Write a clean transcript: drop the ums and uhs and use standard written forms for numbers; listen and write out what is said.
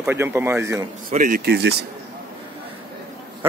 Пойдем по магазину. Смотрите, какие здесь.